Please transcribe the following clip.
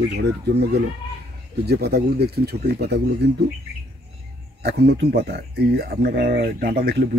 ঝড়ের জন্য গেল। তো যে পাতাগুলো দেখছেন ছোটো, এই পাতাগুলো কিন্তু এখন নতুন পাতা। এই আপনারা ডাঁটা দেখলে।